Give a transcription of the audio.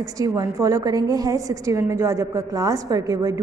61 follow करेंगे। है 61 में जो आज आपका क्लास वर्क है वो।